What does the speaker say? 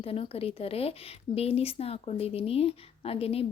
ಅಂತಲೂ ಕರೀತಾರೆ. ಬೀನಿಸ್ನ ಹಾಕ್ಕೊಂಡಿದ್ದೀನಿ. ಹಾಗೆಯೇ.